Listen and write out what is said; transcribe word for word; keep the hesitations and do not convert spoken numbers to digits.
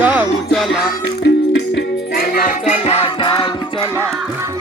जाऊ चला, चला चला जाऊ चला.